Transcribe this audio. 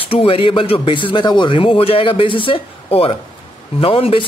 2 variable जो basis में था वो रिमूव हो जाएगा बेसिस से, और नॉन बेसिस।